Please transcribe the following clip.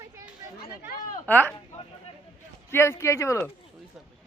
হ্যাঁ, কি হয়েছে বলো?